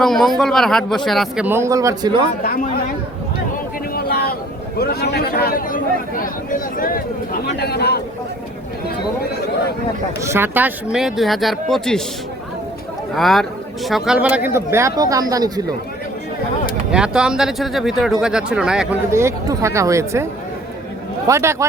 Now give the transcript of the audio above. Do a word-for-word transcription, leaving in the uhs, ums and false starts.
এবং মঙ্গলবার হাট বসে, আর আজকে মঙ্গলবার ছিল। সাতাশ মে দুই হাজার পঁচিশ। আর সকালবেলা কিন্তু ব্যাপক আমদানি ছিল, এত আমদানি ছিল যে ভিতরে ঢোকা যাচ্ছিল না। এখন কিন্তু একটু ফাঁকা হয়েছে। কয়টা? কয়টা?